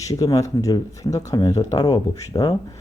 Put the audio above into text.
시그마 성질 생각하면서 따라와 봅시다.